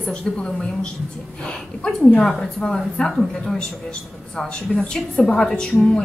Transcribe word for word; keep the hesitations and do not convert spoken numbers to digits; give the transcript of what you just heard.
Завжди були в моєму житті. І потім я працювала офіціантом для того, щоб, я ж тобі казала, щоб навчитися багато чому.